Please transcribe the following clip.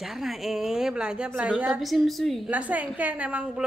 Nah, belajar, belajar. Tapi sih mesti. Nah, sengken emang.